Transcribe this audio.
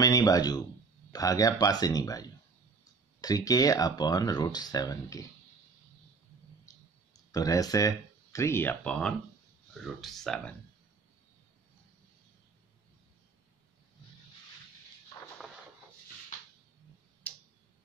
સામેની બાજુ ભાગ્યા પાસેની બાજુ, 3k upon root 7k, તો રહેશે 3 અપોન રૂટ 7.